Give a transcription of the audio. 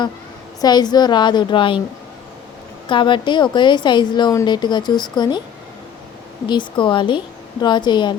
సైజులో రాదు డ్రాయింగ్. కాబట్టి ఒకే సైజులో ఉండేట్టుగా చూసుకొని గీసుకోవాలి, డ్రా చేయాలి.